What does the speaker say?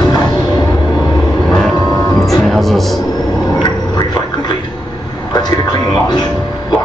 Evet, uçmaya hazırız. Pre-flight complete. Let's get a clean launch.